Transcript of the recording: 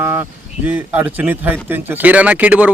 जी अडचणीत आहेत त्यांच्या किराणा किट बरोबर.